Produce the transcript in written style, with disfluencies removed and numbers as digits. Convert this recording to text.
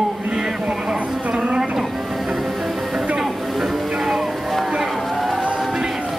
Vi er på Go! Go! Go! Speed!